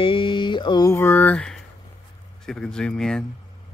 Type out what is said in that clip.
Over, see if I can zoom in.